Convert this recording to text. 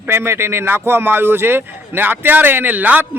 Payment એને નાખવામાં આવ્યું છે ને અત્યારે એને લાત.